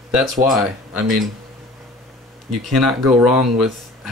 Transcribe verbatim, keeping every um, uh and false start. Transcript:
That's why. I mean, you cannot go wrong with